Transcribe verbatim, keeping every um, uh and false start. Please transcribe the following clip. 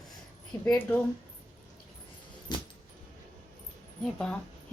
ही bedroom. हे पहा.